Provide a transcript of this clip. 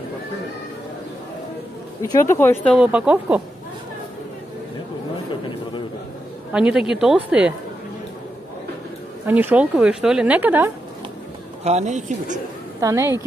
И что ты хочешь, целую упаковку? Нет, знаю, как они продают. Они такие толстые? Они шелковые, что ли? Ne kadar? Tane 2,5. Tane.